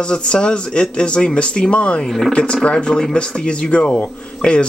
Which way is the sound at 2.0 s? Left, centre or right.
Centre.